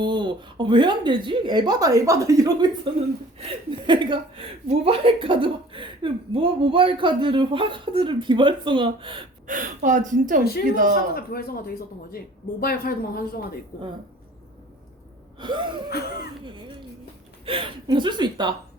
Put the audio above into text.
아, 왜 안 되지? 에바다 에바다 이러고 있었는데 내가 모바일 카드를 비활성화. 아, 진짜 웃기다. 실물 카드가 비활성화 돼 있었던 거지. 모바일 카드만 활성화돼 있고. 어. 쓸 수 있다.